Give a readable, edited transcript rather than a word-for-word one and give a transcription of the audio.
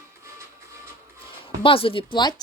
Базові плаття.